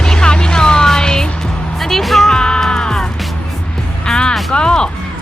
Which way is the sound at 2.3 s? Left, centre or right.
Centre.